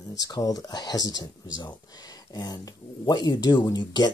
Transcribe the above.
It's called a hesitant result. And what you do when you get